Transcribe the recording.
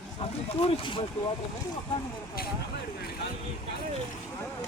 அப்படியே tourist bus ஓட்டுற மாதிரி உட்காந்து.